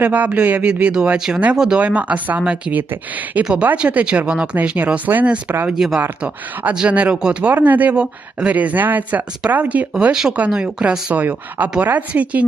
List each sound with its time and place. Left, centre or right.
0.0 s speech: right
6.0 s speech: right
7.5 s speech: right
9.9 s speech: centre
11.1 s speech: right